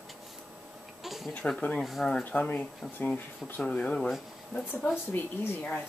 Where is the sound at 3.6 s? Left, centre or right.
Left.